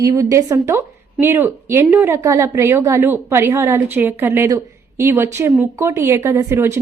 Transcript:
ఈ ఉద్దేశంతో మీరు ఎన్నో రకాల ప్రయోగాలు, పరిహారాలు చేయక్కర్లేదు. ఈ వచ్చే ముక్కోటి ఏకాదశి రోజున.